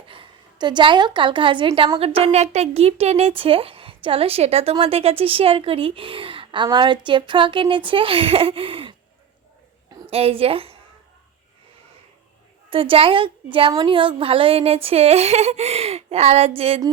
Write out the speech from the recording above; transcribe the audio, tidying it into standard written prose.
তো যাই হোক, কালকে হাজব্যান্ড আমার জন্য একটা গিফট এনেছে, চলো সেটা তোমাদের কাছে শেয়ার করি। আমার হচ্ছে ফ্রক এনেছে, এই যে। তো যাই হোক, যেমনই হোক ভালো এনেছে। আর যে।